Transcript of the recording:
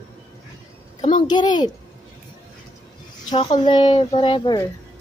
Come on, get it. Chocolate, whatever.